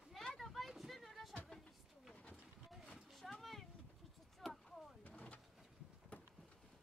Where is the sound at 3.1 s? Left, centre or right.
Centre.